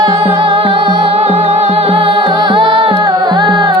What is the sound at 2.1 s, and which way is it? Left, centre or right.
Music, right.